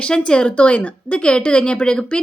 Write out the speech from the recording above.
വിഷം ചേർത്തോ എന്ന്. ഇത് കേട്ട് കഴിഞ്ഞപ്പോഴേക്കും.